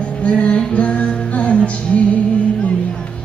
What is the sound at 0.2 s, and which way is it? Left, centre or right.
Music, left.